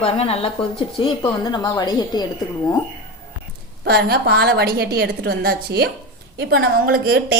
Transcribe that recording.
பாருங்கள், நல்லா கொதிச்சிடுச்சு. இப்போ வந்து நம்ம வடிகட்டி எடுத்துக்கிடுவோம். பாருங்கள், பாலை வடிகட்டி எடுத்துகிட்டு வந்தாச்சு. இப்போ நம்ம உங்களுக்கு.